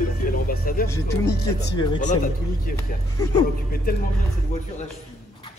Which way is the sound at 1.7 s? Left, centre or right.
Centre.